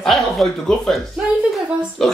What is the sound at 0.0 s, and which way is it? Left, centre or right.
Speech, centre.